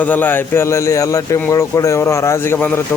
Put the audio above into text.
IPL ಅಲ್ಲಿ ಎಲ್ಲ ಟೀಮ್ಗಳು ಕೂಡ ಇವರು ಹರಾಜಿಗೆ ಬಂದರೆ.